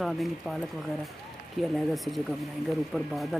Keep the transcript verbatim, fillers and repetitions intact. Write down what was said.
देंगे, पालक वगैरह की अलहदा से जगह बनाएंगे। और ऊपर बादल।